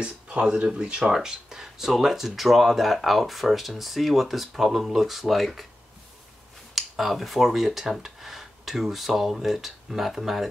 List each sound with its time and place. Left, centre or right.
0.0 s speech: right; by 5.7 s centre
6.7 s speech: centre